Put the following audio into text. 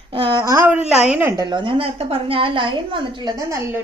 ആ ഒരു ലൈൻ ഉണ്ടല്ലോ, ഞാൻ നേരത്തെ പറഞ്ഞ ആ ലൈൻ വന്നിട്ടുള്ളത് നല്ലൊരു